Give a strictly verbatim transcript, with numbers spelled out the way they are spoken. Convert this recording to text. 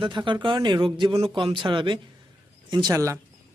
থাকার কারণে রোগ জীবাণু কম ছড়াবে ইনশাল্লাহ।